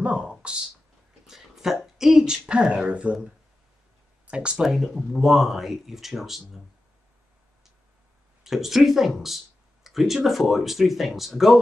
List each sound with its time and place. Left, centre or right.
0.0 s a sound: centre
2.0 s speech: centre
4.3 s speech: centre
4.6 s speech: centre
8.5 s speech: centre